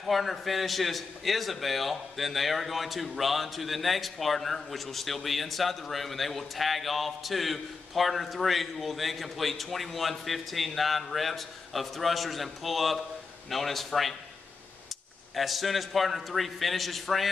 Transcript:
Partner finishes Isabel, then they are going to run to the next partner, which will still be inside the room, and they will tag off to partner 3, who will then complete 21, 15, 9 reps of thrusters and pull-up, known as Fran. As soon as partner 3 finishes Fran,